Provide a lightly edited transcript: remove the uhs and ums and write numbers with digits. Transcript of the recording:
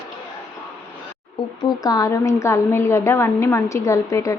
ఉప్పు, కారం, ఇంకా అల్లం ఎల్లిగడ్డ అవన్నీ మంచిగా కలిపేటట్టు.